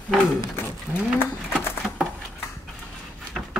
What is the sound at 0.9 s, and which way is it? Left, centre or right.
Speech, centre.